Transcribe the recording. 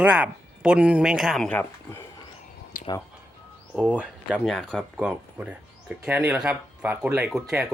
ลาบปนแมงข้ามครับ เอา โอ้ยจับยากครับกล้องบ่ได้ก็แค่นี้แหละครับ ฝากกดไลค์กดแชร์